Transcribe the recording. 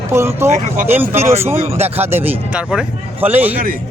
পর্যন্ত এমপি রসুন দেখা দেবে। তারপরে ফলেই।